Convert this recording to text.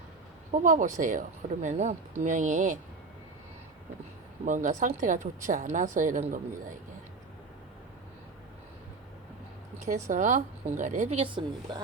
뽑아보세요. 그러면은 분명히 뭔가 상태가 좋지 않아서 이런 겁니다. 이게 이렇게 해서 분갈이 해주겠습니다.